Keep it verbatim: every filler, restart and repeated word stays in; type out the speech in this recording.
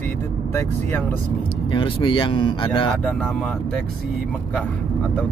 Itu taksi yang resmi. Yang resmi yang ada yang ada nama taksi Mekah atau.